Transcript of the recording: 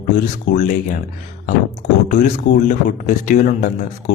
കോട്ടൂർ സ്കൂളിലേക്കാണ്. അപ്പോൾ കോട്ടൂർ സ്കൂളിൽ food festival ഉണ്ടെന്ന്.